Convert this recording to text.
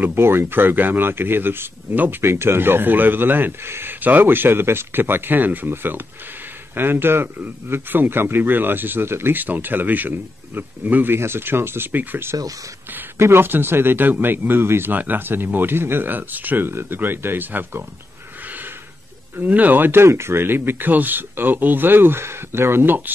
A boring programme, and I can hear the knobs being turned off all over the land. So I always show the best clip I can from the film. And the film company realises that at least on television, the movie has a chance to speak for itself. People often say they don't make movies like that anymore. Do you think that that's true, that the great days have gone? No, I don't really, because although there are not